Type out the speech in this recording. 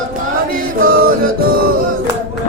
पाणी बोलतो.